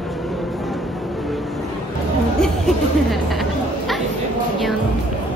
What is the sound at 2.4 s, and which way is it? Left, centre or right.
Speech, centre.